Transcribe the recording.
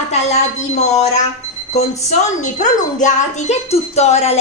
La dimora, con sonni prolungati che tuttora.